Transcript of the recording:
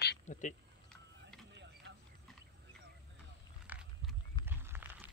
Mati.